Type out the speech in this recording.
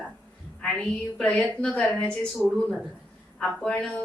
आणि प्रयत्न करण्याचे सोडू नका. आपण.